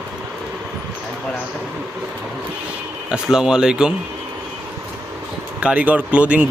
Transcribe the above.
আসসালামু আলাইকুম। কারিগর ক্লোদিং।